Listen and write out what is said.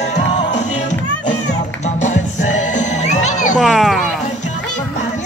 Opa!